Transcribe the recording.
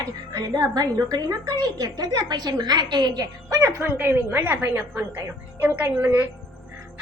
અને 10 ભાઈ નોકરી ન કરે કે કેટલા પૈસા મારા ત્યાં છે, કોને ફોન કર્યો? મલાભાઈને ફોન કર્યો. એમ કરીને મને.